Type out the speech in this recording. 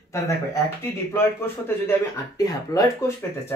তাহলে দেখো, একটি ডিপ্লয়েড কোষ হতে যদি আমি 8টি হ্যাপ্লয়েড কোষ পেতে চাই।